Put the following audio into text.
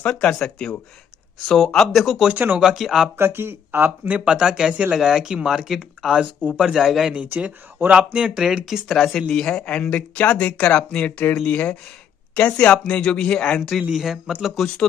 कर सकते हो। अब देखो क्वेश्चन होगा कि आपका कि आपने पता कैसे लगाया कि मार्केट आज ऊपर जाएगा या नीचे, और आपने ट्रेड किस तरह से ली है एंड क्या देखकर आपने ये ट्रेड ली है, कैसे आपने जो भी है एंट्री ली है, मतलब कुछ तो।